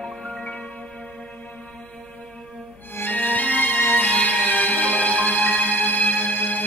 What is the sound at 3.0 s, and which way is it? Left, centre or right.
Music, left.